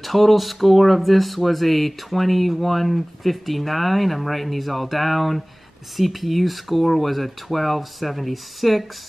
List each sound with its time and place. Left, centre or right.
0.0 s speech: centre